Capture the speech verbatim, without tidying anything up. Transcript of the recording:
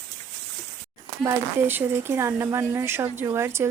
বাড়িতে এসে দেখি রান্নাবান্নার সব জোগাড় চলছে।